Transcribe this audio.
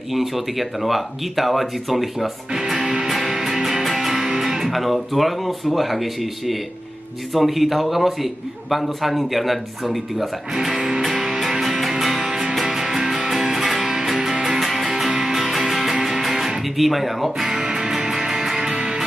印象的だったのは、ギターは実音で弾きます。ドラムもすごい激しいし、実音で弾いた方が、もしバンド3人でやるなら実音でいってください。で、D マイナーも。